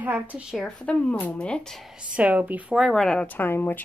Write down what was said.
I have to share for the moment. So before I run out of time, which